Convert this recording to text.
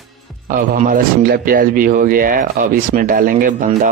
अब हमारा शिमला प्याज भी हो गया है। अब इसमें डालेंगे बंधा।